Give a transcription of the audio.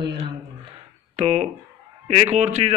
तो एक और चीज़।